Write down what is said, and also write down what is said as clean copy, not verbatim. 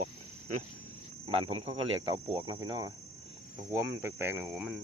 บ้านผมเขาก็เรียกเต่าปวกนะพี่น้อง หัวมันแปลกๆนะหัวมัน